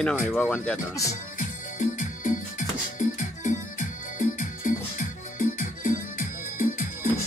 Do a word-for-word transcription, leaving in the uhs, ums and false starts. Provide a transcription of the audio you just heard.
No, iba aguante ato.